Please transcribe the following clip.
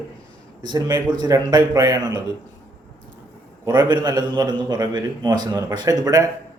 ഈ സിനിമയെക്കുറിച്ച് രണ്ടഭിപ്രായമാണുള്ളത്. കുറേ പേര് നല്ലതെന്ന് പറയുന്നു, കുറേ പേര് മോശമെന്ന് പറയുന്നു. പക്ഷേ ഇതിവിടെ